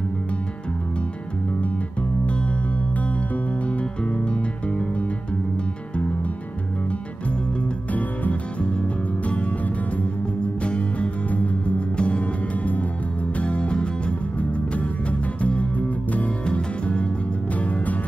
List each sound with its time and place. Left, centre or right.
4.2 s music: left
7.9 s music: left
10.6 s music: left